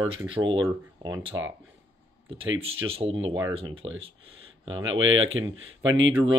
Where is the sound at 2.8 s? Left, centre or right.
Right.